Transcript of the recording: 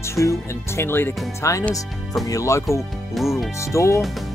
2 and 10 litre containers from your local rural store.